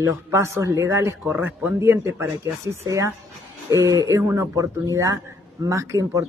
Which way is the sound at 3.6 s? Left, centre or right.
Right.